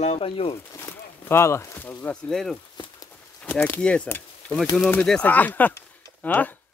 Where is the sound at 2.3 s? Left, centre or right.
Centre.